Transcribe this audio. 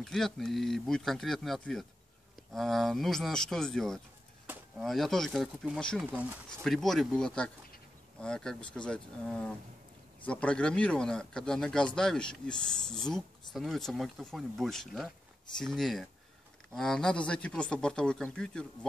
Конкретный, и будет конкретный ответ. Нужно что сделать? Я тоже, когда купил машину, там в приборе было так, как бы сказать, запрограммировано, когда на газ давишь, и звук становится в магнитофоне больше, да, сильнее. Надо зайти просто в бортовой компьютер, в